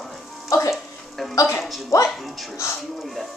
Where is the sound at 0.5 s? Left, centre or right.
Left.